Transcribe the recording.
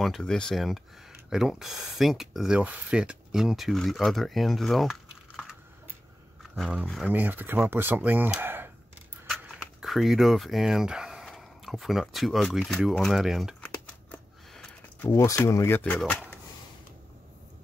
Onto this end. I don't think they'll fit into the other end though. I may have to come up with something creative and hopefully not too ugly to do on that end. We'll see when we get there though.